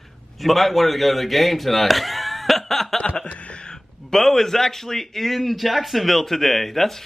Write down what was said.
You might want to go to the game tonight. Bo is actually in Jacksonville today. That's